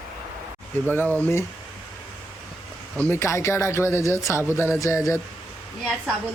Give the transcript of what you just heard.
हे बघा mummy, mummy काय काय टाकलं त्याच्यात साबुदाण्याच्या ह्याच्यात? मी आज.